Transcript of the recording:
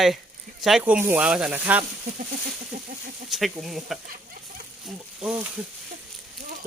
ใช้คลุมหัวมาสั่นนะครับ ใช้คลุมหัว โอ้